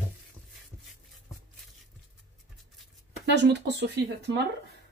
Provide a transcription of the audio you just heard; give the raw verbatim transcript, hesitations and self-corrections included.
نجمو تقصوا فيه تمر.